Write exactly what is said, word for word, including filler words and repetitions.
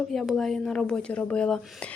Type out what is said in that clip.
Я була і на роботі робила.